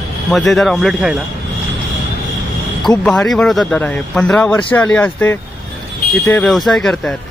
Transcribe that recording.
मजेदार ऑमलेट खायला. खूप भारी बनवतात दादा हे. 15 वर्ष आली असते इथे व्यवसाय करतायत.